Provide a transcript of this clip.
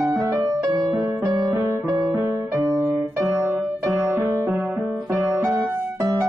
(no speech)